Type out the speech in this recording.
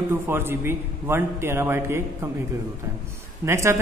24 GB 1 terabyte के compare होता है। नेक्स्ट आते